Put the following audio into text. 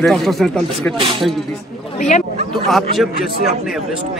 तो आप जब जैसे आपने एवरेस्ट में।